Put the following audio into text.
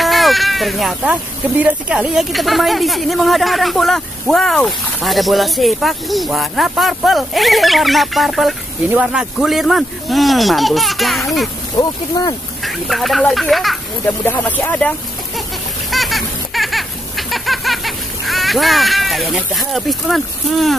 Ternyata gembira sekali ya kita bermain di sini menghadang-hadang bola. Wow, ada bola sepak warna purple. Warna purple. Ini warna gold, teman. Mantul sekali. Oke, teman. Kita hadang lagi ya. Mudah-mudahan masih ada. Wah, kayaknya sudah habis, teman.